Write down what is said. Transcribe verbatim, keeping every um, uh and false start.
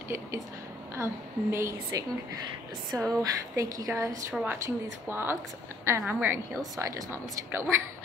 It is amazing. So thank you guys for watching these vlogs, and I'm wearing heels, so I just almost tipped over.